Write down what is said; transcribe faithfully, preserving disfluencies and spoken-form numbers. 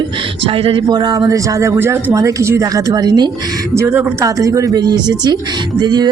শাড়ি টাড়ি পরা, আমাদের সাজা গুজা তোমাদের কিছুই দেখাতে পারিনি, যেহেতু খুব তাড়াতাড়ি করে বেরিয়ে এসেছি, দেরি হয়ে।